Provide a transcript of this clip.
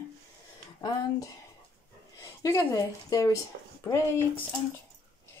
And you can see there is brakes and.